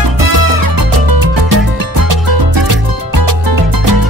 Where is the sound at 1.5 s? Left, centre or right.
Right.